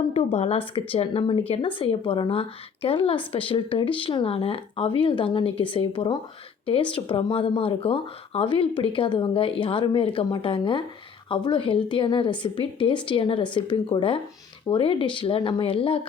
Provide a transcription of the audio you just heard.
Welcome to Bala's kitchen. நம்ம இன்றைக்கி என்ன செய்ய போகிறோன்னா, கேரளா ஸ்பெஷல் ட்ரெடிஷ்னலான அவியல் தாங்க இன்றைக்கி செய்ய போகிறோம். டேஸ்ட் பிரமாதமாக இருக்கும். அவியல் பிடிக்காதவங்க யாருமே இருக்க மாட்டாங்க. அவ்வளோ ஹெல்த்தியான ரெசிபி, டேஸ்டியான ரெசிபியும் கூட. ஒரே டிஷ்ஷில் நம்ம எல்லா